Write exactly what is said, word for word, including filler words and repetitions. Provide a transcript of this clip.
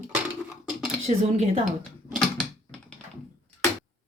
शिजवून घेत आहोत.